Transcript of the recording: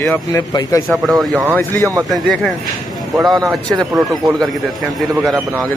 ये अपने भाई का हिस्सा पड़ा और यहाँ इसलिए हम आते हैं, देख रहे हैं बड़ा ना अच्छे से प्रोटोकॉल करके देते हैं, दिल वगैरह बना के।